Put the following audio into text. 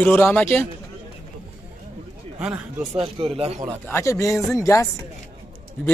Yuraverami aka? Mana do'stlar, ko'ringlar holati. Aka, benzin, gaz.